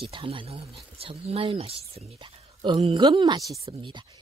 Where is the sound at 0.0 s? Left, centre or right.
Right.